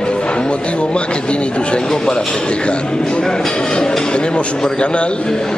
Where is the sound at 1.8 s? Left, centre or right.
Centre.